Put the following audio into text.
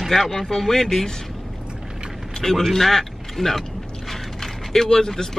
Got one from Wendy's. It was not, no. It wasn't the